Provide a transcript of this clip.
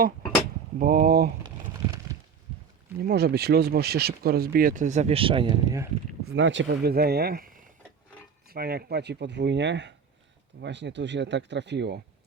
Bo nie może być luz, bo się szybko rozbije to zawieszenie, nie? Znacie powiedzenie? Cwaniak płaci podwójnie. To właśnie tu się tak trafiło.